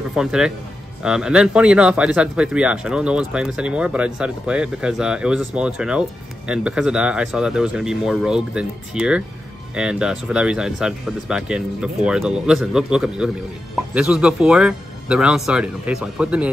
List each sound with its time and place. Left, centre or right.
0.1 s speech: centre